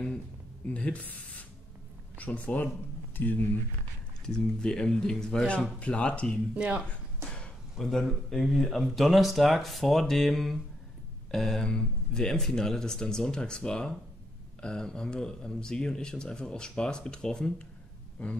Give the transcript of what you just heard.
Ein Hit schon vor diesem WM-Ding. Es war ja schon Platin. Und dann irgendwie am Donnerstag vor dem WM-Finale, das dann sonntags war, haben Sigi und ich uns einfach aus Spaß getroffen und haben